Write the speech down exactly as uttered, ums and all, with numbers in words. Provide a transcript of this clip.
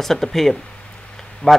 សិទ្ធភាព។